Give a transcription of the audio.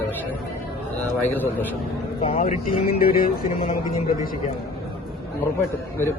പക്ഷേ ഭയങ്കര സന്തോഷം. അപ്പൊ ആ ഒരു ടീമിന്റെ ഒരു സിനിമ നമുക്ക് ഇനിയും പ്രതീക്ഷിക്കാം. ഉറപ്പായിട്ടും വരും.